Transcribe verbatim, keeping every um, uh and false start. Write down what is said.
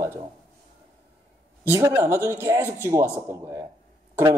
하죠. 이거를 아마존이 계속 쥐고 왔었던 거예요. 그러면.